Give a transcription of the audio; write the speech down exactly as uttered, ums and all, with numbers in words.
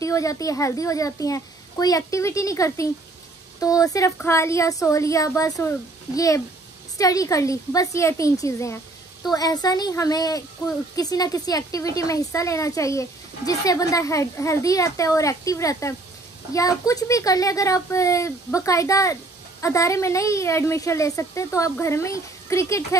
हो जाती है, हेल्दी हो जाती हैं। कोई एक्टिविटी नहीं करती तो सिर्फ खा लिया, सो लिया, बस ये स्टडी कर ली, बस ये तीन चीज़ें हैं। तो ऐसा नहीं, हमें किसी ना किसी एक्टिविटी में हिस्सा लेना चाहिए जिससे बंदा हेल्दी रहता है और एक्टिव रहता है। या कुछ भी कर ले, अगर आप बाकायदा अदारे में नहीं एडमिशन ले सकते तो आप घर में ही क्रिकेट खेल।